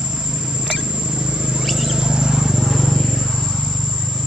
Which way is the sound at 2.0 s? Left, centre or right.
Right.